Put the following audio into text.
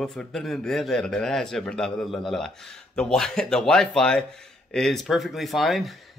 The Wi-Fi is perfectly fine.